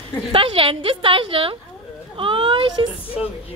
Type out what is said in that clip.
Touch them, just touch them. Oh, she's so.